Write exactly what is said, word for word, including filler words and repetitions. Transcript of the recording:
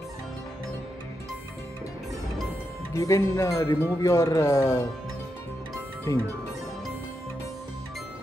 You can uh, remove your uh, thing.